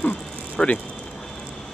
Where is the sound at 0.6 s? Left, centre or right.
Centre.